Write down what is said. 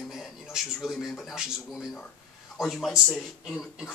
a man. You know, she was really a man, but now she's a woman. Or you might say in